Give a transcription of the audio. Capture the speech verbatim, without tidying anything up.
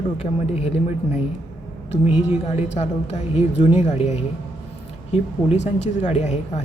डोक्यामध्ये हेल्मेट नाही. तुम्ही ही जी गाडी चालवताय ही जुनी गाडी आहे. ही पोलिसांचीच गाडी आहे का?